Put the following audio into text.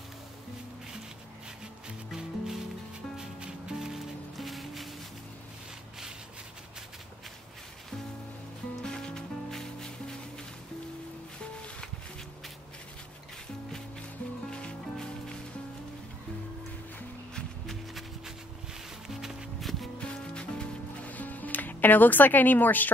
And it looks like I need more